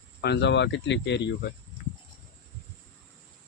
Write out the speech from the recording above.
પણ જવા કેટલી કેરીઓ છે.